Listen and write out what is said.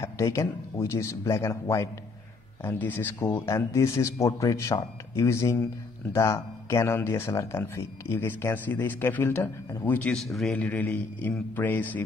Have taken, which is black and white, and this is cool. And this is portrait shot using the Canon DSLR config. You guys can see the sky filter, and which is really really impressive.